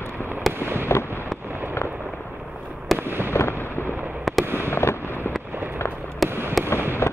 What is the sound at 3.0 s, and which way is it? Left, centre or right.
Fireworks, right.